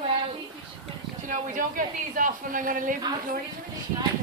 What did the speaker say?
Do you know, we don't get these often. I'm going to live in the glory.